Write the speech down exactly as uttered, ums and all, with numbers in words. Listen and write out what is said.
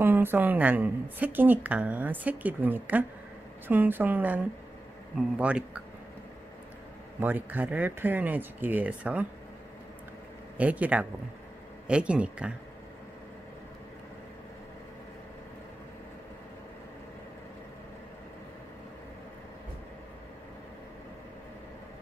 송송난 새끼니까, 새끼루니까 송송난 머리, 머리칼을 표현해주기 위해서 애기라고, 애기니까.